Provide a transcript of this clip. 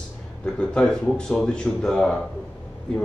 Dakle, taj flux ovde ću da imam.